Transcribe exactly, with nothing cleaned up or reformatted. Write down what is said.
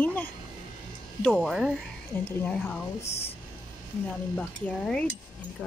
Door entering our house. Yung aming backyard and